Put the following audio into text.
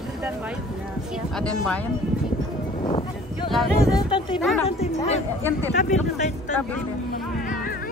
Den veien. Er den veien? Ja. Tante. En til. Ta bilde, ta bilde.